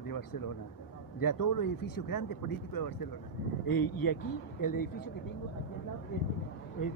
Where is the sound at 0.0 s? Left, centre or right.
Left.